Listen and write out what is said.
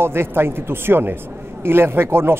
De estas instituciones y les reconocemos.